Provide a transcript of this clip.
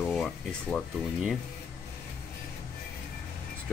Из латуни.